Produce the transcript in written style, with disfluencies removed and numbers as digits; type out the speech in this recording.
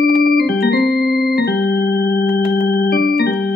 (no speech)